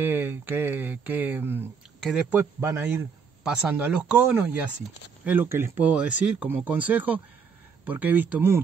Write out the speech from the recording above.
Que después van a ir pasando a los conos y así. Es lo que les puedo decir como consejo, porque he visto mucho.